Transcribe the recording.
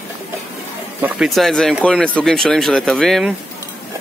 מקפיצה את זה עם כל מיני סוגים שונים של רטבים.